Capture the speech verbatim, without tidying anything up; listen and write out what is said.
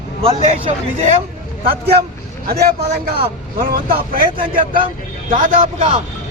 మల్లేశం విజయం తథ్యం. అదే పదంగా మనమంతా ప్రయత్నం చేద్దాం. దాదాపుగా.